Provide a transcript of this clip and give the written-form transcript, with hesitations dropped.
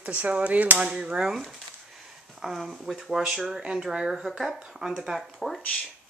Facility, laundry room with washer and dryer hookup on the back porch.